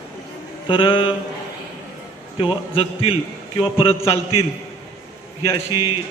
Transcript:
तर तेव्हा जगतील किंवा परत चालतील ही अशी.